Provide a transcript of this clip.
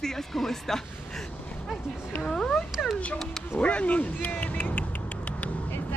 Días, ¿cómo está? Ay, tan lindo. Tiene.